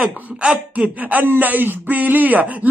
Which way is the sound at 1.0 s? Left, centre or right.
Right.